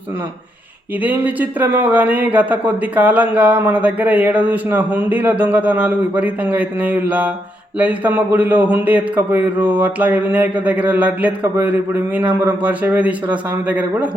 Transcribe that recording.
చూస్తున్నాం. ఇదేం విచిత్రమో కానీ గత కొద్ది కాలంగా మన దగ్గర ఏడ చూసిన హుండీల దొంగతనాలు విపరీతంగా అవుతున్నాయి. ఇలా లలితమ్మ గుడిలో హుండీ ఎత్తుకపోయిర్రు, అట్లాగే వినాయకుడి దగ్గర లడ్లు ఎత్తుకపోయారు. ఇప్పుడు మీనాపురం పరశువేదీశ్వర స్వామి దగ్గర కూడా.